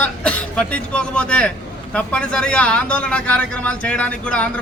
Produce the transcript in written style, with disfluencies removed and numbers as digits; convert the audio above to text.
పట్టించుకోకపోతే తప్పనిసరిగా ఆందోళన కార్యక్రమాలు చేయడానికి కూడా ఆంధ్ర.